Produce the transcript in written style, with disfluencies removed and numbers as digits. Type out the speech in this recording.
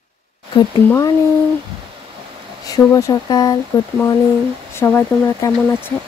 Good morning, শুভ সকাল, good morning. সবাই তোমরা কেমন আছো?